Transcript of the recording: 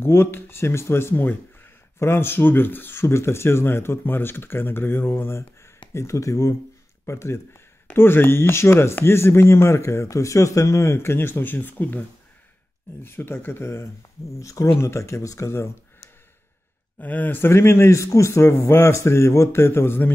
Год 78-й. Франц Шуберт. Шуберта все знают. Вот марочка такая награвированная. И тут его портрет. Тоже, еще раз, если бы не марка, то все остальное, конечно, очень скудно. И все так это скромно, так я бы сказал. Современное искусство в Австрии. Вот это вот знаменитое.